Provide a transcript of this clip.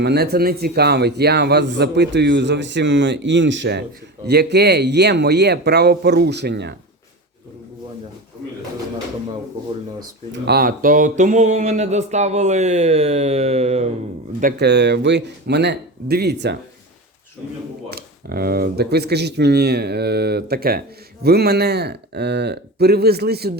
Мене це не цікавить. Я вас запитую зовсім інше. Яке є моє правопорушення? Перебування з ознаками алкогольного сп'яніння. А, то тому ви мене доставили. Так ви мене. Дивіться. Так ви скажіть мені таке. Ви мене перевезли сюди.